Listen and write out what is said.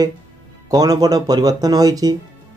କ'ଣ ବଡ଼ ପରିବର୍ତ୍ତନ ହୋଇଛି?